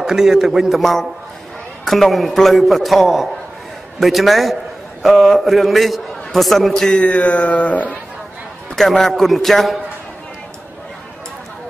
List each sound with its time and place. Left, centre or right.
0.0 s a man's voice: centre
6.9 s speech: left
8.7 s a man's voice: centre